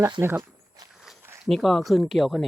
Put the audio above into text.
ละนะครับ นี่ก็ขึ้นเกี่ยวแขน